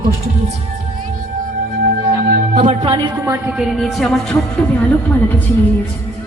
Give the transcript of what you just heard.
কষ্ট দিয়েছে, আমার প্রাণের কুমারকে কেড়ে নিয়েছে, আমার ছোট্ট মেয়ে আলোকমালাকে ছিনিয়ে নিয়েছে।